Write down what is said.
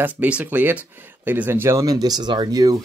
That's basically it, ladies and gentlemen. This is our new